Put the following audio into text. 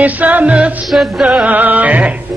سامت سدا.